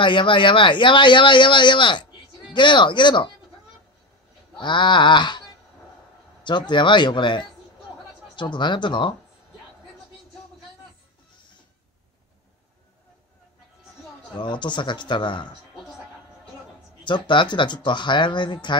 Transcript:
やばいやばいやばいやばいやばいやばい。ゲレロゲレロ。ああ。ちょっとやばいよ、これ。ちょっと何やってんの？乙坂来たな。ちょっとアキラちょっと早めに帰